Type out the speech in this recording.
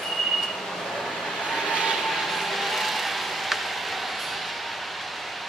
(no speech)